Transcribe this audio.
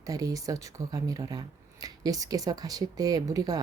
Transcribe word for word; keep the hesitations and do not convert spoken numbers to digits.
딸이 있어 죽어감이러라. 예수께서 가실 때에 무리가.